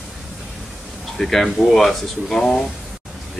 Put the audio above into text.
Il fait quand même beau assez souvent.